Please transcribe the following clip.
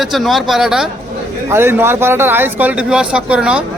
হচ্ছে নর পাড়াটা, আর এই নর পাড়াটার আইস কোয়ালিটি ভিউয়ার্স শখ করে নাও।